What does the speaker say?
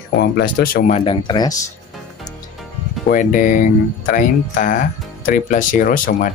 1 plus 2 sumadang 3. Pwedeng 30, 3 plus 0 sumada.